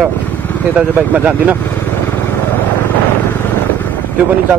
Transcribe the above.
यता चाहिँ बाइकमा जाँदिनँ। त्यो पनि।